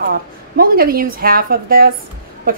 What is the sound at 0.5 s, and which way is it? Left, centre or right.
A woman's voice, right.